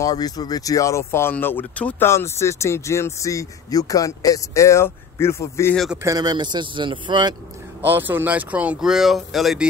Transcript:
Maurice with Ritchey Auto, following up with the 2016 GMC Yukon XL. Beautiful vehicle, panoramic sensors in the front. Also nice chrome grille, LED.